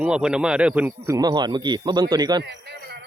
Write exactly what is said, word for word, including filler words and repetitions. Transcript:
งัวเพิ่นเอามาเด้อเพิ่นเพิ่งมาหอดเมื่อกี้มาเบิ่งตัวนี้ก่อน